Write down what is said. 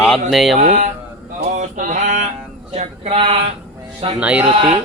ఆగ్నేయము, నైరుతి.